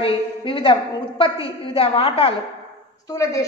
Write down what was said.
వివిధ ఉత్పత్తి వివిధ వాటాలు స్థూల దేశ.